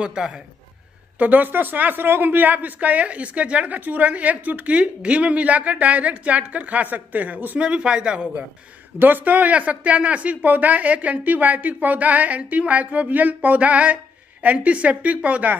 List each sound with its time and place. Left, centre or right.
0.0 s a man's voice: centre
1.1 s a woman's voice: right
7.5 s a woman's voice: right
8.9 s a woman's voice: right